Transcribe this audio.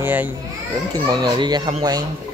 Dẫn chân mọi người đi ra tham quan.